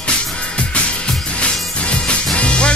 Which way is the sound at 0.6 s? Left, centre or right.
Left.